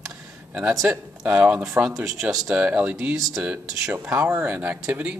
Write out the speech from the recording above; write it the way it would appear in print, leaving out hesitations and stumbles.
And that's it. On the front, there's just LEDs to show power and activity.